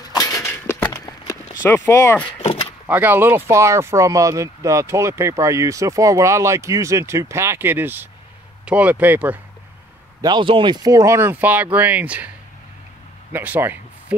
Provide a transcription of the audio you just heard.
So far, I got a little fire from the toilet paper I use. So far, what I like using to pack it is toilet paper. That was only 405 grains. No, sorry,